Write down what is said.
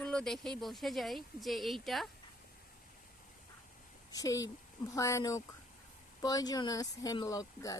দেখেই বোঝা যায় যে এইটা সেই ভয়ানক পয়জনাস হেমলক গাছ।